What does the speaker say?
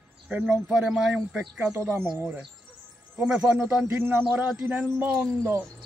Per non fare mai un peccato d'amore, come fanno tanti innamorati nel mondo.